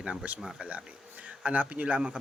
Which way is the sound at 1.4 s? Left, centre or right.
Right.